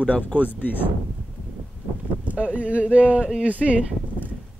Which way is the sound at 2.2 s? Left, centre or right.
Right.